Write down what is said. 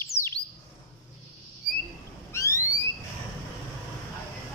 (no speech)